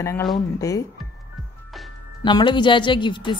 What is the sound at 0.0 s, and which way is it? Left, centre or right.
Speech, centre.